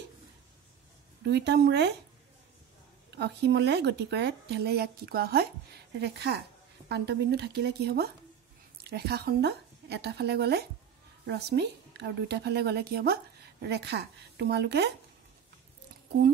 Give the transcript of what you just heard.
দুইটা মূৰে অসীমলৈ গতি কৰে, তেতিয়াহ'লে ইয়াক কি কোৱা হয়? ৰেখা। প্ৰান্তবিন্দু থাকিলে কি হ'ব? ৰেখাখণ্ড। এটা ফালে গ'লে ৰশ্মি আৰু দুইটা ফালে গ'লে কি হ'ব? ৰেখা। তোমালোকে কোন